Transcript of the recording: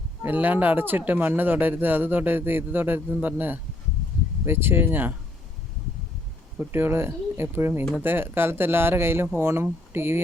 അല്ലാണ്ട് അടച്ചിട്ട് മണ്ണ് തൊടരുത്, അത് തൊടരുത്, ഇത് തൊടരുതെന്ന് പറഞ്ഞ് വെച്ച് കഴിഞ്ഞാൽ കുട്ടികൾ എപ്പോഴും ഇന്നത്തെ കാലത്ത് എല്ലാവരുടെ കയ്യിലും ഫോണും TV.